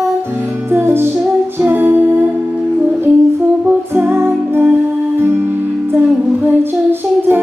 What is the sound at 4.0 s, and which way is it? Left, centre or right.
Music, right.